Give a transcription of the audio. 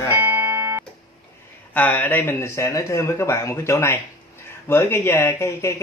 Rồi. Ở đây mình sẽ nói thêm với các bạn một cái chỗ này. Với cái.